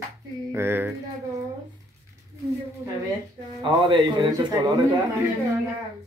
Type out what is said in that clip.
Sí, mira dos. Qué A ver. Oh, de diferentes colores, ¿verdad?